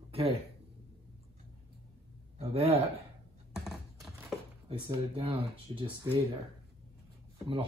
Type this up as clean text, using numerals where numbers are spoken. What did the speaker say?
Okay. Now that, I set it down, it should just stay there. I'm gonna